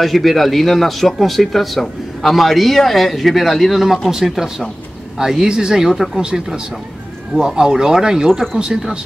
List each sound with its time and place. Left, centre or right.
0.0 s a man's voice: centre